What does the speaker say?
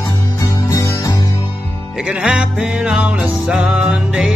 It can happen on a Sunday.